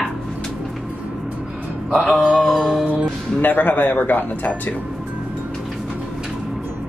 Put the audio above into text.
Uh-oh. Never have I ever gotten a tattoo.